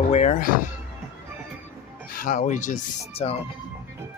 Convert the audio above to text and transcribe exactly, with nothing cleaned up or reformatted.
Aware how we just uh,